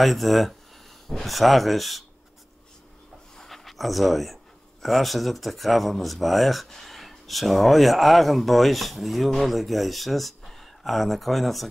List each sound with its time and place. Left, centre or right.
0.0 s speech: centre
3.3 s a sound: centre
4.8 s speech: centre